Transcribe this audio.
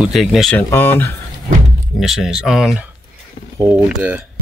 Put the ignition on. Ignition is on. Hold the